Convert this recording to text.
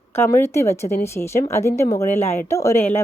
കമിഴ്ത്തി വെച്ചതിന് ശേഷം അതിന്റെ മുകളിലായിട്ട് ഒരു ഇല.